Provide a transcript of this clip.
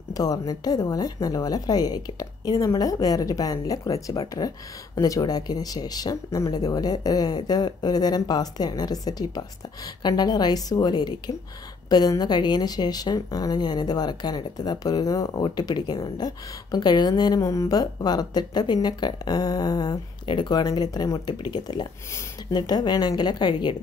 തോർന്നിട്ട് ഇതുപോലെ നല്ലപോലെ ഫ്രൈ ആയി കിട്ടും. ഇനി നമ്മൾ വേറൊരു പാനിൽ കുറച്ച് ബട്ടർ ഒന്ന് ചൂടാക്കിയതിന് ശേഷം നമ്മളിതുപോലെ ഇത് ഒരു തരം പാസ്തയാണ്, റിസറ്റി പാസ്ത. കണ്ടാൽ റൈസ് പോലെ ഇരിക്കും. അപ്പോൾ ഇതൊന്ന് കഴുകിയതിന് ശേഷം ആണ് ഞാനിത് വറുക്കാനെടുത്തത്. അപ്പോൾ ഇത് ഒട്ടിപ്പിടിക്കുന്നുണ്ട്. അപ്പം കഴുകുന്നതിന് മുമ്പ് വറുത്തിട്ട് പിന്നെ എടുക്കുവാണെങ്കിൽ ഇത്രയും ഒട്ടിപ്പിടിക്കത്തില്ല. എന്നിട്ട് വേണമെങ്കിൽ കഴുകിയെടുക്കാം.